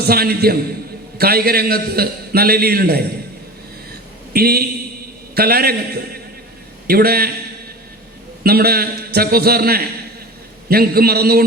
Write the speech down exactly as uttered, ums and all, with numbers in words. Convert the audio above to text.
സാന്നിധ്യം കായിക രംഗത്ത് നല്ല രീതിയിലുണ്ടായിരുന്നു. ഇനി കലാരംഗത്ത് ഇവിടെ നമ്മുടെ ചാക്കോ സാറിനെ ഞങ്ങൾക്ക് മറന്നുകൊണ്ട്.